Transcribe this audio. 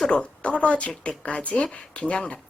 스스로 떨어질 때까지 그냥 놔둬.